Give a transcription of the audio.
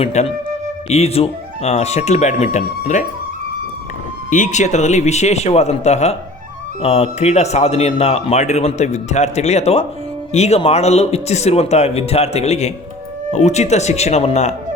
Badminton, ಈಜು, shuttle badminton. ಅಂದರೆ ಈ ಕ್ಷೇತ್ರದಲ್ಲಿ ವಿಶೇಷವಾದಂತಹ ಕ್ರೀಡಾ ಸಾಧನೆಯನ್ನು ಮಾಡಿರುವಂಥ ವಿದ್ಯಾರ್ಥಿಗಳಿಗೆ ಅಥವಾ ಈಗ ಮಾಡಲು ಇಚ್ಛಿಸಿರುವಂಥ ವಿದ್ಯಾರ್ಥಿಗಳಿಗೆ ಉಚಿತ ಶಿಕ್ಷಣವನ್ನು.